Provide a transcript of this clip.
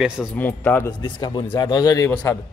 Peças montadas, descarbonizadas. Olha ali, moçada.